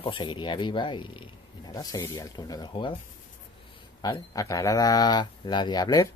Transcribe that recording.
Pues seguiría viva y nada, seguiría el turno del jugador. ¿Vale? Aclarada la Diabler.